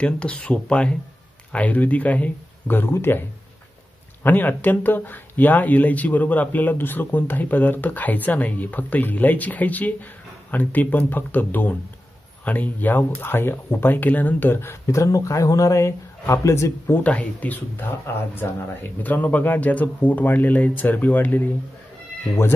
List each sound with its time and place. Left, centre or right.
0.0 s speech: centre; by 17.0 s left
17.0 s speech: centre